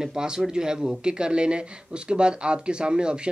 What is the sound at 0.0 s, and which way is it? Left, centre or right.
Speech, centre.